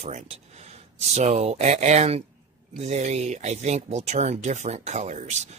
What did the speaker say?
So, and they, I think, will turn different colors.